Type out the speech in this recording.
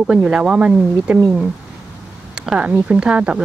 กันอยู่แล้วว่ามันมีวิตามิน มีคุณค่าต่อ